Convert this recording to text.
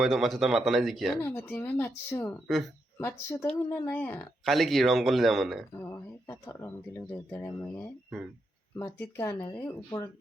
মই তোক মাতছো, তই মাতা নাই যে কিয়? নামাতি, মই মাতছো। মাতছো, তই শুনা নাই। কালি কি ৰং কৰিলি তাৰমানে? অঁ, সেই কাঠৰ ৰং দিলো দেউতাৰে ময়ে। মাটিত কাৰণে এই ওপৰত।